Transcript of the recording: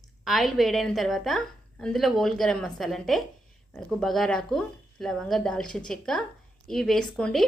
Oil వేడైన తర్వాత అందులో ఓల్ గరం మసాలా అంటే మనకు బగారాకు, లవంగ, దాల్చిన చెక్క ఇవి వేసుకోండి.